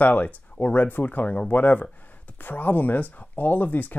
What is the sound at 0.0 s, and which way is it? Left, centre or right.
Speech, left.